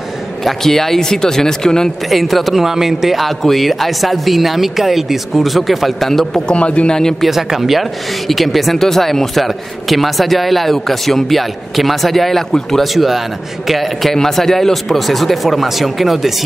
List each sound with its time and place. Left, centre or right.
0.5 s speech: centre
2.0 s speech: centre
6.4 s a man's voice: left
7.2 s speech: centre
12.9 s speech: centre